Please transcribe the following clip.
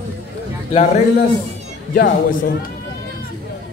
Las reglas ya, hueso.